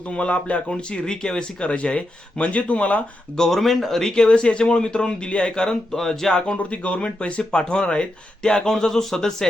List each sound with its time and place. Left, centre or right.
0.1 s speech: left
0.7 s speech: centre; by 3.0 s left
3.3 s speech: centre
3.6 s speech: centre
4.1 s speech: left
6.6 s speech: left; by 9.5 s centre